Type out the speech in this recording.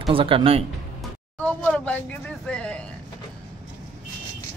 Thangjakha hinwi. Komor bangwi dise.